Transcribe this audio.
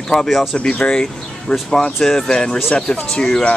Probably also be very responsive and receptive to